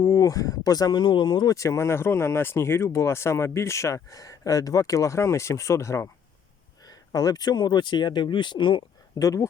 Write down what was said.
У позаминулому році в мене грона на снігирю була сама більша 2 кг 700 грам. Але в цьому році я дивлюсь, ну, до 2.